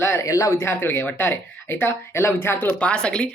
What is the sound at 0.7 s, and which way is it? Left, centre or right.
Speech, left.